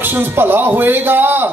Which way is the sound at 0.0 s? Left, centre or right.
Right.